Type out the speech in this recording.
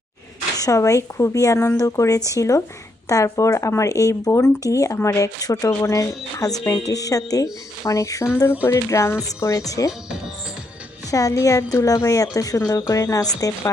সবাই খুবই আনন্দ করেছিল। তারপর আমার এই বোনটি আমার এক ছোট বোনের হাজব্যান্ডের সাথে অনেক সুন্দর করে ডান্স করেছে। শালি আর দুলাভাই এত সুন্দর করে নাচতে।